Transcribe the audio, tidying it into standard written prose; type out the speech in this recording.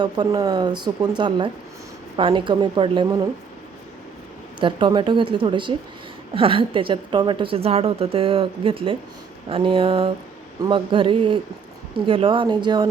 पण सुकून चालला आहे, पाणी कमी पडलं आहे म्हणून. तर टोमॅटो घेतली थोडीशी, त्याच्यात टोमॅटोचे झाड होतं ते घेतले आणि मग घरी गेलो आणि जेवण.